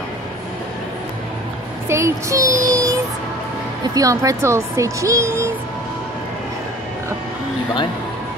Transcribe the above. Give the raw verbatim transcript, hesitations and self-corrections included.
Say cheese! If you want pretzels, say cheese. You buying?